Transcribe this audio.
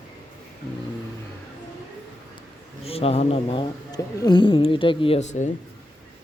শাহনামা, এটা কি আছে?